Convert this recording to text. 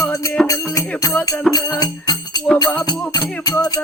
నేను వెళ్ళిపోతన్నా ఓ బాబు.